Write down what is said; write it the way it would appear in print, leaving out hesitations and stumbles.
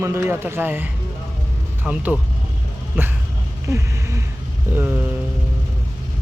मंडळी, आता काय आहे, थांबतो.